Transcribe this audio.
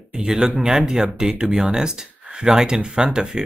You're looking at the update, to be honest, right in front of you.